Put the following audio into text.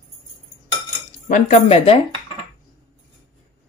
1 cup मैदा है।